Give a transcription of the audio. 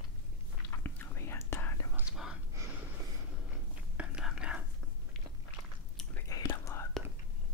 We had that, it was fun. And then yeah, we ate a lot.